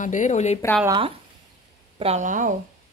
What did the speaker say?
Madeira, olhei pra lá, ó.